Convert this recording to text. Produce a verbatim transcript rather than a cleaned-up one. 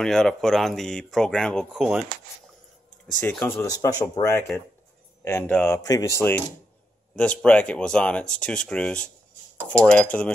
You how to put on the programmable coolant. You see, it comes with a special bracket, and uh, previously this bracket was on it. It's two screws, four after the